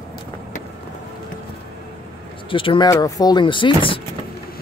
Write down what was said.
It's just a matter of folding the seats.